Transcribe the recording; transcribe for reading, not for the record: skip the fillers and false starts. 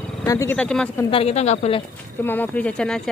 Nanti kita cuma sebentar, kita nggak boleh cuma mau beli jajan aja.